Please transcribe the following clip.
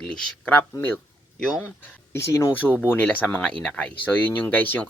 English. Crop milk, yung isinusubo nila sa mga inakay. So yun yung guys yung